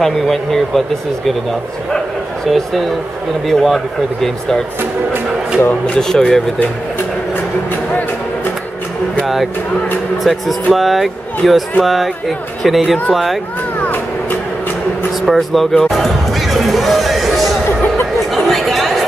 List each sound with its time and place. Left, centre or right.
0.0 s speech: centre
2.4 s speech: centre
5.9 s speech: centre
9.2 s speech: centre
13.7 s a sound: left
15.2 s speech: centre
15.8 s music: centre
18.3 s chatter: centre